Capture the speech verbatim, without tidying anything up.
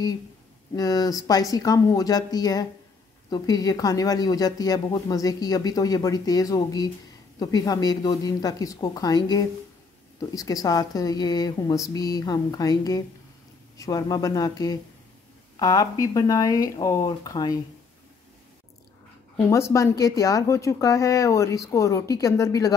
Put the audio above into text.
Spicy कम हो जाती है तो फिर ये खाने वाली हो जाती है बहुत मज़े की। अभी तो ये बड़ी तेज़ होगी, तो फिर हम एक दो दिन तक इसको खाएंगे। तो इसके साथ ये हुमस भी हम खाएंगे शवारमा बना के। आप भी बनाएं और खाएं। हुमस बन के तैयार हो चुका है और इसको रोटी के अंदर भी लगा।